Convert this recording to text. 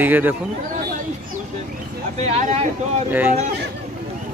এদিকে দেখুন এই।